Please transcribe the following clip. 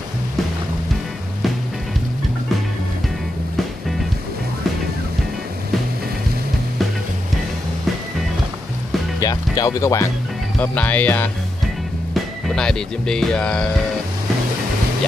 Dạ, chào quý vị các bạn. Hôm nay bữa nay thì Jim đi.